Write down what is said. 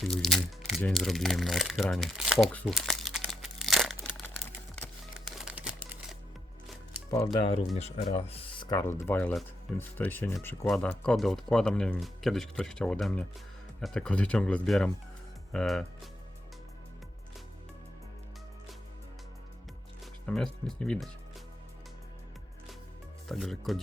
Luźny dzień zrobiłem na otwieranie boxów. Paldea również era Scarlet Violet, więc tutaj się nie przykłada. Kody odkładam, nie wiem, kiedyś ktoś chciał ode mnie. Ja te kody ciągle zbieram. Coś tam jest? Nic nie widać. Także kodzi.